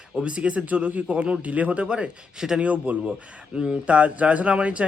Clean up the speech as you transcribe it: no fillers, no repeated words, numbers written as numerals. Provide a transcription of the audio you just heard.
OBC কেসের জন্য কি কোনো ডিলে হতে পারে, সেটা নিয়েও বলবো। তা যারা যারা আমার এই